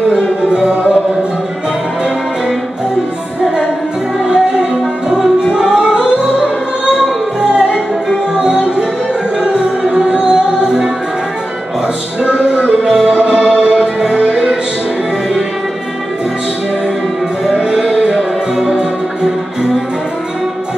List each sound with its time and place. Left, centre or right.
0.1 s music: right
4.2 s music: centre
7.5 s music: centre
12.2 s music: right
12.8 s music: centre
13.1 s music: right
17.7 s music: centre